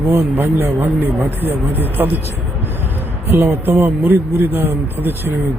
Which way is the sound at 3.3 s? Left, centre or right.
Right.